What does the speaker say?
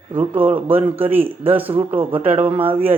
રૂટો બંધ કરી 10 રૂટો ઘટાડવામાં આવ્યા.